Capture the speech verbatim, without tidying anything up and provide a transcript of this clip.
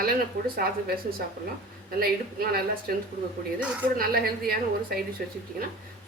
நல்லெண்ணெய் போட்டு சாதம் பிசைஞ்சு சாப்பிட்லாம். நல்லா இடுப்புக்கெலாம் நல்லா ஸ்ட்ரென்த் கொடுக்கக்கூடியது. இது கூட நல்லா ஹெல்த்தியான ஒரு சைட் டிஷ் வச்சுக்கிட்டிங்கன்னா.